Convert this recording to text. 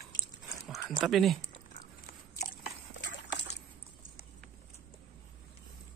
Mantap ini.